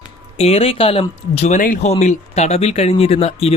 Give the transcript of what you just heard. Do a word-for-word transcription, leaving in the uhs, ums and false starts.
ഏറെക്കാലം ജുവനൈൽ ഹോമിൽ തടവിൽ കഴിഞ്ഞിരുന്ന.